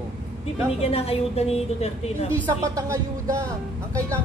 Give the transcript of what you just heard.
Di binigyan ng ayuda ni Duterte na Hindi sapat ang ayuda. Ang kailangan